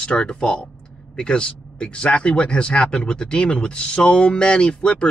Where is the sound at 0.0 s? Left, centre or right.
Left.